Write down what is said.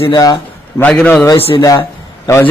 না, মাগির পাইছি না।